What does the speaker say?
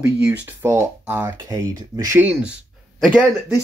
Be used for arcade machines. Again, this